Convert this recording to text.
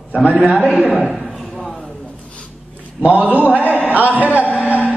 समझ में आ रही है बात? मौजू है आखिरत।